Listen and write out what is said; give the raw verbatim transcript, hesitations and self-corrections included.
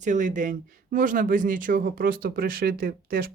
Цілий день. Можна без нічого, просто пришити, теж.